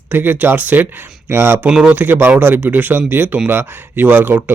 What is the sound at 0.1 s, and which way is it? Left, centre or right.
Speech, right.